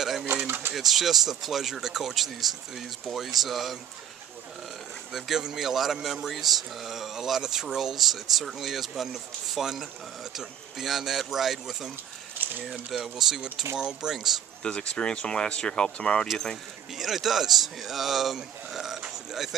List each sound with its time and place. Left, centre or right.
0.0 s pigeon: centre
0.5 s pigeon: right
0.7 s speech: centre
5.1 s speech: centre
12.4 s a sound: right
12.9 s speech: centre
14.6 s speech: centre
16.9 s speech: centre